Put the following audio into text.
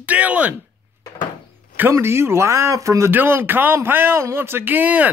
Dylan, coming to you live from the Dillon compound once again.